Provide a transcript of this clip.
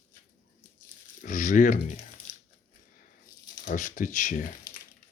Жирні. Аж тече.